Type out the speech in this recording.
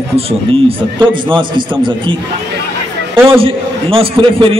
Percussionista, todos nós que estamos aqui, hoje nós preferimos.